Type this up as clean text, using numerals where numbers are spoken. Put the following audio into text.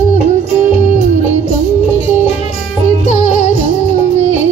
हुजूर तुमको सितारों में।